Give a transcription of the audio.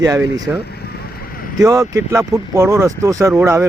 આવેલી છે, ત્યાં કેટલા ફૂટ પહોળો રસ્તો છે, રોડ આવેલો?